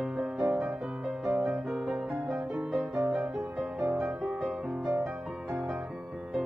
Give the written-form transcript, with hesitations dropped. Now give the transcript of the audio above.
(no speech)